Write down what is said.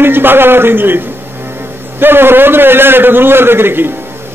నుంచి బాగా అలవాటైంది వీడికి. ఒక రోజున వెళ్ళాడట గురువుగారి దగ్గరికి.